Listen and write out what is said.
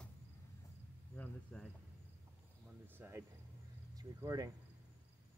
You're on this side. I'm on this side. It's recording.